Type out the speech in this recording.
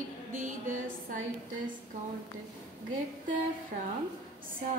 The scientists can't get the from.